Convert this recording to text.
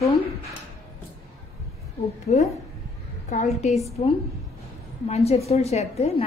உப்பு, 1/4 டீஸ்பூன் மஞ்சத்தூள் சேர்த்து.